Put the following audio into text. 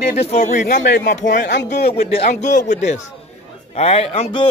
Did this for a reason. I made my point. I'm good with this. I'm good with this. All right, I'm good.